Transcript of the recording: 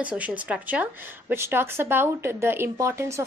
Social structure, which talks about the importance of